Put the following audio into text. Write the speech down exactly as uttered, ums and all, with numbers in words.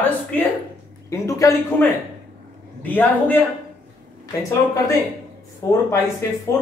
Square into क्या लिखूं मैं, डी आर हो गया, कैंसिल आउट कर दें, फोर पाई से फोर।